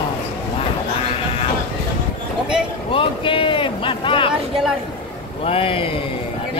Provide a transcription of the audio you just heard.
Wow. Oke. Oke, mantap. Dia lari, dia lari. Woi.